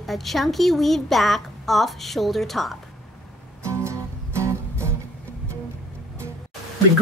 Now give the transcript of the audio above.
A chunky weave back off-shoulder top. The